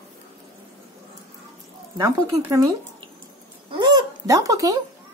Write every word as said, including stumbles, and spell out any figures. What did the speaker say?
Dá um pouquinho pra mim. Dá um pouquinho.